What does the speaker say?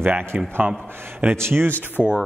Vacuum pump, and it's used for